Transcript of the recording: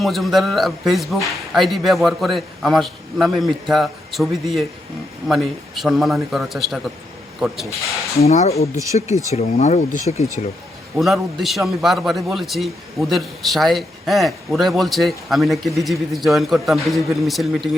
মজুমদারের Facebook ID ব্যবহার করে আমার নামে মিথ্যা ছবি দিয়ে মানে সম্মানহানি করার চেষ্টা করছে। ওনার উদ্দেশ্য কী ছিল? ওনার উদ্দেশ্য কী ছিল? ওনার উদ্দেশ্য আমি বারবারই বলেছি, ওদের সায়, হ্যাঁ, ওরাই বলছে আমি নাকি বিজেপিতে জয়েন করতাম, বিজেপির মিছিল মিটিংয়ে।